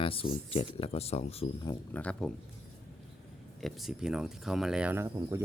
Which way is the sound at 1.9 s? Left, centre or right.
Centre.